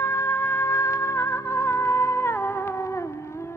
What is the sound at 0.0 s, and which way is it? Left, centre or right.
Music, left.